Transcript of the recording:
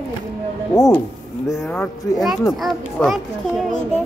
Oh, there are three envelopes. Let's can you read?